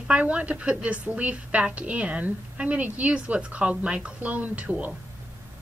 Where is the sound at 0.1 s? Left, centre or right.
Right.